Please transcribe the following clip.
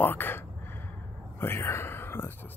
Walk. But here, let's just.